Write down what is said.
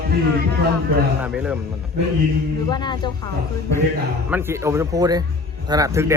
ที่ทุกท่านจะ หน้าไม่เริ่มมัน ได้ยิน หรือว่าหน้าเจ้าขาวขึ้น บรรยากาศ มันสีอมชมพูดิขนาดถึกแด